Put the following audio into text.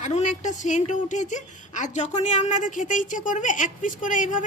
দারুণ একটা সেন্টও উঠেছে। আর যখনই আপনাদের খেতে ইচ্ছে করবে এক পিস করে এইভাবে।